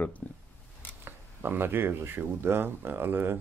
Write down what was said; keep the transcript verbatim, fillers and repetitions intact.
Mam nadzieję, że się uda, ale.